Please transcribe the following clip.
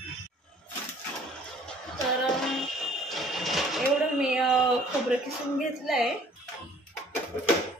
तर एवढं मी खोबरं किसून घेतलं आहे.